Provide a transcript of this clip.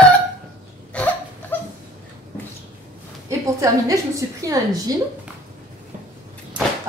Et pour terminer, je me suis pris un jean.